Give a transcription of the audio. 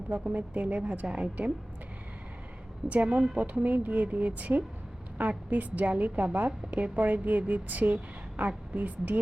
রকমের তেলে ভাজা আইটেম। যেমন প্রথমেই দিয়ে দিয়েছি 8 পিস জালি কাবাব, এরপরে দিয়ে দিচ্ছি 8 পিস ডিম।